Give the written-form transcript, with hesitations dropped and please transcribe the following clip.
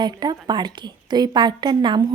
একটা পার্কে। তো এই পার্কটার নাম।